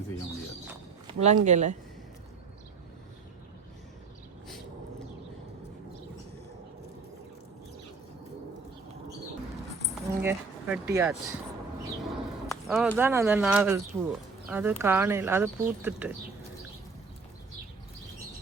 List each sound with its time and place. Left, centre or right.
1.0 s speech: right
10.2 s speech: centre